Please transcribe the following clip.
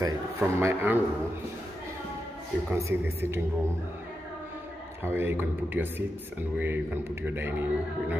From my angle, you can see the sitting room, how where you can put your seats and where you can put your dining. You know.